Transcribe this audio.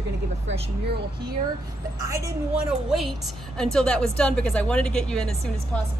Going to give a fresh mural here, but I didn't want to wait until that was done because I wanted to get you in as soon as possible.